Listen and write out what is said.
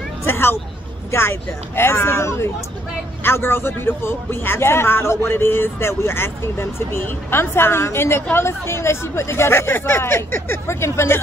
To help guide them. Absolutely. Our girls are beautiful. We have to model what it is that we are asking them to be. I'm telling you, and the color scheme that she put together is like freaking phenomenal.